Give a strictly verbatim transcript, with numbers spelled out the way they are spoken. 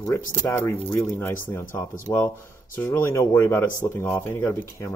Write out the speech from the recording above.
Grips the battery really nicely on top as well. So there's really no worry about it slipping off, and you got a big camera.